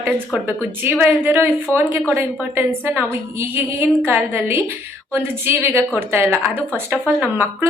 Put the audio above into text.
ಕೊಡಬೇಕು. ಜೀವ ಇಲ್ದಿರೋ ಈ ಫೋನ್ಗೆ ಕೊಡೋ ಇಂಪಾರ್ಟೆನ್ಸ್ನ ನಾವು ಈಗಿನ ಕಾಲದಲ್ಲಿ ಒಂದು ಜೀವಿಗೆ ಕೊಡ್ತಾ ಇಲ್ಲ. ಅದು first of all ನಮ್ಮ ಮಕ್ಕಳು.